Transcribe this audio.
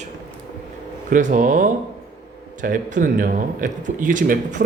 그래서 자, F는요. F 이게 지금 F.